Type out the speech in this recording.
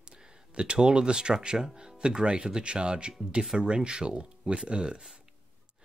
The taller the structure, the greater the charge differential with Earth.